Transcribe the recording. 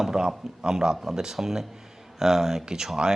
আমরা আপনাদের সামনে কিছু।